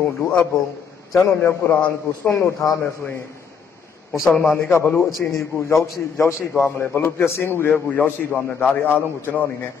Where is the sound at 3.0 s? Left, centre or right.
Left.